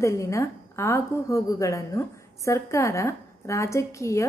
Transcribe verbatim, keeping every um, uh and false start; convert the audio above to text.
ದಲ್ಲಿನ ಆಗುಹೋಗುಗಳನ್ನು ಸರ್ಕಾರ ರಾಜಕೀಯ.